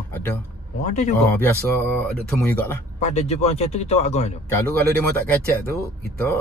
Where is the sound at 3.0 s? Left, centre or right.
Centre.